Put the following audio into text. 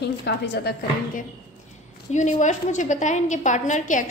काफ़ी ज़्यादा करेंगे। यूनिवर्स मुझे बताएं इनके पार्टनर के।